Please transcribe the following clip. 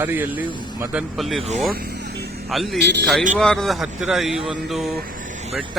ದಾರಿಯಲ್ಲಿ ಮದನಪಲ್ಲಿ ರೋಡ್, ಅಲ್ಲಿ ಕೈವಾರದ ಹತ್ತಿರ ಈ ಒಂದು ಬೆಟ್ಟ.